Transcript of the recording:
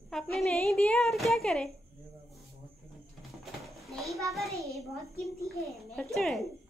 आपने नहीं दिया और क्या करें? नहीं बाबा रे, ये बहुत कीमती है। सच में?